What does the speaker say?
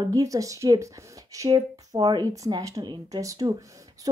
Gives a shape for its national interest too.